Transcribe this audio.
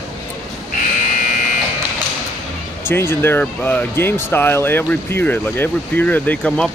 Changing their game style every period. Like every period they come up.